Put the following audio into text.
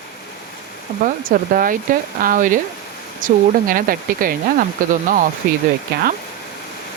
അപ്പോൾ ചെറുതായിട്ട് ആ ഒരു ചൂടിങ്ങനെ തട്ടിക്കഴിഞ്ഞാൽ നമുക്കിതൊന്ന് ഓഫ് ചെയ്ത് വെക്കാം.